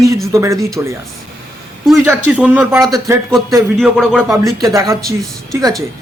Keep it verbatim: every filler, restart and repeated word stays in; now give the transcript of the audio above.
নিজে জুতো মেরে দিয়ে চলে আস। তুই যাচ্ছিস অন্যর পাড়াতে থ্রেট করতে, ভিডিও করে করে পাবলিককে দেখাচ্ছিস, ঠিক আছে?